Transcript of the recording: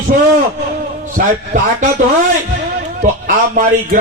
છો સાહેબ, તાકાત હોય તો આ મારી.